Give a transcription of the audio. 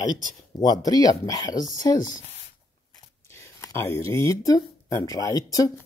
What Riyad Mahrez says. I read and write.